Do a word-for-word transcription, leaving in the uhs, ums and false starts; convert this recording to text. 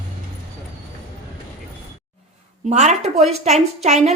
Maharashtra police times channel.